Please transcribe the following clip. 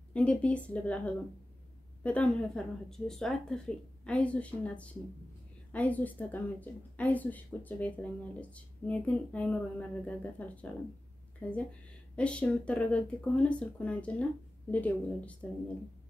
እንዴ ብዬስ ልብላ እህሉን? በጣም ነው የፈራኋቸው። እሷ አትፍሪ፣ አይዞሽ እናትሽ ነኝ፣ አይዞሽ ተቀመጭ፣ አይዞሽ ቁጭ በይ ትለኛለች። እኔ ግን አይምሮ የመረጋጋት አልቻለም። ከዚያ እሺ የምትረጋጊ ከሆነ ስልኩን አንጭና ልደውልልሽ ትለኛለች።